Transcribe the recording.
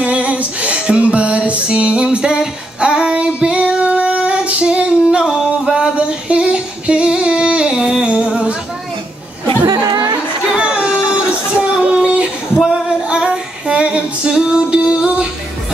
But it seems that I've been watching over the hills. Please, girl, just tell me what I have to do.